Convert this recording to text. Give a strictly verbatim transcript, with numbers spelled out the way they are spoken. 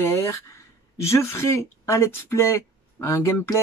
Je ferai un let's play, un gameplay.